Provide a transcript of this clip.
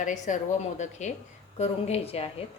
सर्व मोदक हे करून घ्यायचे आहेत.